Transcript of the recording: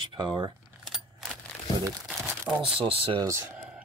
Horsepower, but it also says